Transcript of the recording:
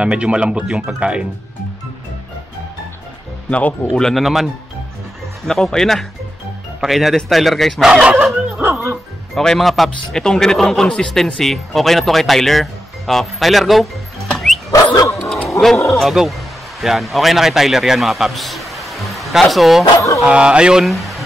Medyo malambot yung pagkain. Nako, uulan na naman. Nako, ayun na. Pakain natin si Tyler, guys. Mga okay mga paps, itong ganitong consistency, okay na to kay Tyler. Oh, Tyler, go! Go! Oh, go! Yan, okay na kay Tyler yan mga paps. Kaso, ayun,